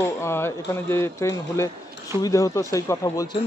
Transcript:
এখানে যে ট্রেন হলে সুবিধে হতো সেই কথা বলছেন।